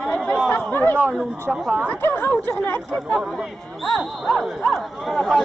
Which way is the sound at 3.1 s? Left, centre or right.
Centre.